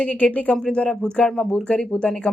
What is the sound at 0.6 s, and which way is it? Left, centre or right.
Speech, left.